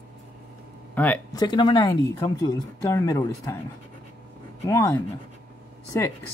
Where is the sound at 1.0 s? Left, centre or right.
Centre.